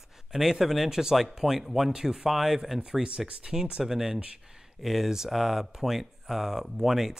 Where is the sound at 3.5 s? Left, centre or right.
Centre.